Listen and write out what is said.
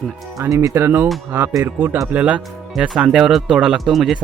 आणि मित्रांनो, हा पेरकूट आपल्याला या सांध्यावरच तोडा लागतो, म्हणजे.